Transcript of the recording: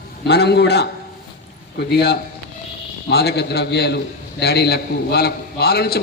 మనం కూడా కొద్దిగా మాదక ద్రవ్యాలు డాడీలకు వాళ్ళ నుంచి.